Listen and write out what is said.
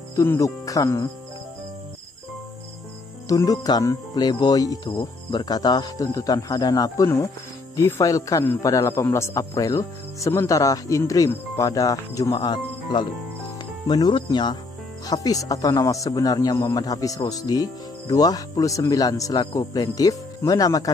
Tundukan Playboy itu berkata tuntutan hadana penuh difailkan pada 18 April sementara interim pada Jumaat lalu. Menurutnya, Hafiz atau nama sebenarnya Muhammad Hafiz Rosdi, 29, selaku plaintiff menamakan